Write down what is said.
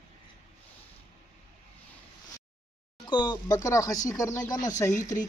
आपको बकरा खसी करने का ना सही तरीका।